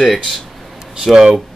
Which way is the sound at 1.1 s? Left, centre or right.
Centre.